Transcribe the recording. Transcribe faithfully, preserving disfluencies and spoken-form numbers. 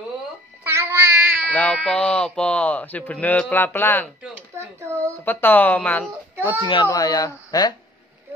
Salah. Lah apa apa sing bener pelan-pelan. Cepet to, Man. Kok dengan ayah. Heh?